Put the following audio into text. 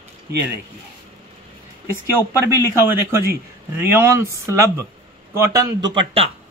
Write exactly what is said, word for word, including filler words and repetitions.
ये देखिए इसके ऊपर भी लिखा हुआ है, देखो जी, rayon slub cotton दुपट्टा।